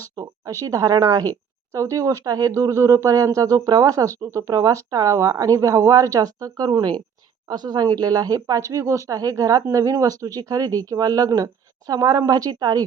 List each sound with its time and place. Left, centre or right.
0.2 s speech: right
2.5 s speech: right
7.4 s speech: right